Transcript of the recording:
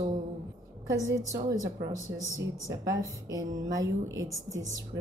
Because it's always a process, it's a path, in Mayou it's this.